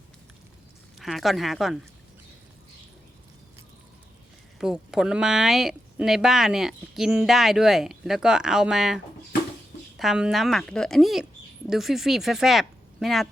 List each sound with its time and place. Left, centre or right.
0.9 s speech: centre
4.5 s speech: centre
10.0 s speech: centre